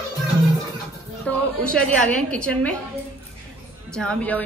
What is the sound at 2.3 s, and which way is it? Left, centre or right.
Speech, centre.